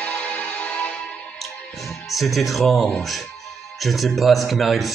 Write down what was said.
C'est étrange. Je ne sais pas ce qui m'arrive.